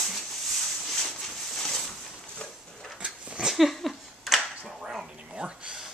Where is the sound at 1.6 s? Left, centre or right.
Centre.